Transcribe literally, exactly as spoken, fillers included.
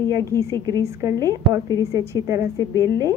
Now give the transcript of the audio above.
या घी से ग्रीस कर लें और फिर इसे अच्छी तरह से बेल लें।